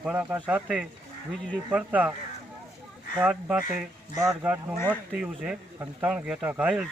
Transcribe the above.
ભડાકા સાથે વીજળી પડતા ગાર્ડ માટે 12 ગાર્ડનું મોત થયું છે અને 3 ઘેટા ઘાયલ.